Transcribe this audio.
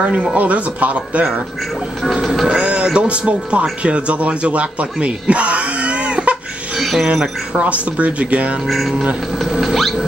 Anymore. Oh, there's a pot up there. Don't smoke pot, kids, otherwise you'll act like me. And across the bridge again.